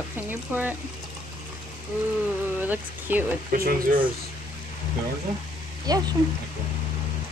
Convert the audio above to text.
Can you pour it? Ooh, it looks cute with Which one's these. yours? The orange one? Yeah, sure. Okay.